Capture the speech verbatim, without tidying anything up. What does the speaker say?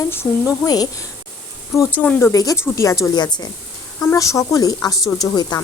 শূন্য হয়ে প্রচণ্ড বেগে ছুটিয়া চলিয়াছে। আমরা সকলেই আশ্চর্য হইতাম।